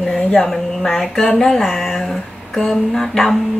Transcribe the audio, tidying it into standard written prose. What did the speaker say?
Giờ mình mà cơm đó là cơm nó đông.